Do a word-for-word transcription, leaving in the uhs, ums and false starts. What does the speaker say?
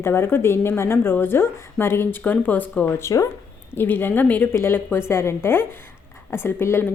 వరకు దీన్ని మనం రోజు మరిగించుకొని పోసుకోవచ్చు. ఈ విధంగా మీరు పిల్లలకు పోసారంటే అసలు పిల్లలు.